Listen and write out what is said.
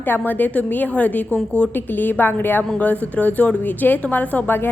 त्यामध्ये तुम्ही हळदी कुंकू, टिकली, बांगड्या, मंगळसूत्र, जोडवी जे तुम्हाला सौभाग्य.